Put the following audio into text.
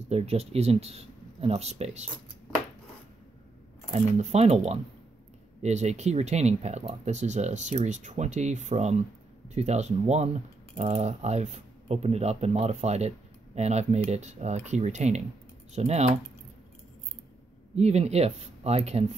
There just isn't enough space. And then the final one is a key retaining padlock. This is a Series 20 from 2001. I've opened it up and modified it, and I've made it key retaining. So now, even if I can